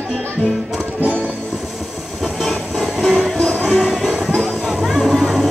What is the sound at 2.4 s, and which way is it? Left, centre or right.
Music, centre.